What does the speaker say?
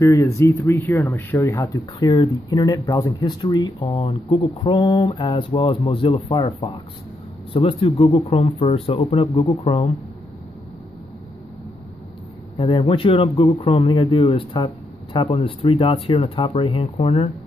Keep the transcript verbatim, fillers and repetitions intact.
Xperia Z three here, and I'm gonna show you how to clear the internet browsing history on Google Chrome as well as Mozilla Firefox. So let's do Google Chrome first. So open up Google Chrome. And then once you open up Google Chrome, the thing I do is tap, tap on these three dots here in the top right hand corner.